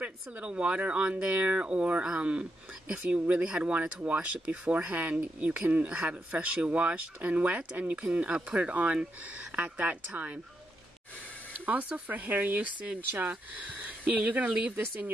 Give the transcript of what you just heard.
Spritz a little water on there, or if you really had wanted to wash it beforehand, you can have it freshly washed and wet, and you can put it on at that time. Also for hair usage, you're going to leave this in